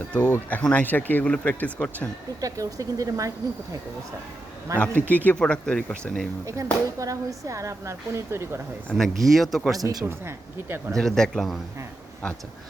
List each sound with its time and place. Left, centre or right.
0.1 s speech: centre
2.4 s speech: right
4.8 s speech: left
6.4 s speech: right
8.9 s speech: centre
9.7 s speech: right
10.1 s speech: right
10.9 s speech: centre